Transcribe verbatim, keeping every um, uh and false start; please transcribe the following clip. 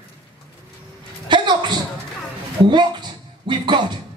Enoch walked with God.